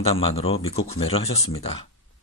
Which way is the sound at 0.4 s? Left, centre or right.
Centre.